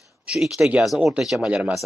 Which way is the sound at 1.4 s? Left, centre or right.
Centre.